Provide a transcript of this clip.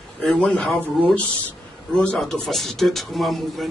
When you have roads, roads are to facilitate human movement.